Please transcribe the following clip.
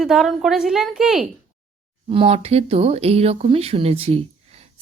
ধারণ করেছিলেন কি? মঠে তো এই রকমই শুনেছি।